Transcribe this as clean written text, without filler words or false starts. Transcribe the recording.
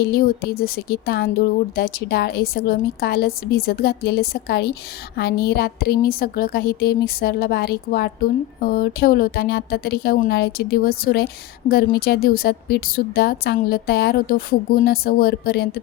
केली होती, जसं की तांदूळ, उडदाची डाळ हे सगळं मी कालच भिजत घातलेलं सकाळी आणि रात्री मी सगळं काही ते मिक्सरला बारीक वाटून ठेवलं होतं. आणि आता तरी काय उन्हाळ्याचे दिवस सुरू आहे, गरमीच्या दिवसात पीठसुद्धा चांगलं तयार होतं, फुगून असं वरपर्यंत.